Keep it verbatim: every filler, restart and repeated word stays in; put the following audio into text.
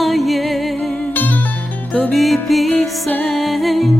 Тобі пісень.